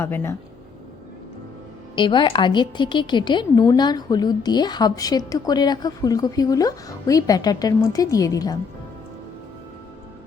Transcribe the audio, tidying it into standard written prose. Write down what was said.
হবে না। এবার আগের থেকে কেটে নুন আর হলুদ দিয়ে হাফ সেদ্ধ করে রাখা ফুলকপিগুলো ওই ব্যাটারটার মধ্যে দিয়ে দিলাম।